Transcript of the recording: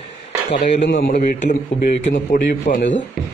കടയിലും നമ്മൾ വീട്ടിലും ഉപയോഗിക്കുന്ന പൊടിയുപ്പാണിത്.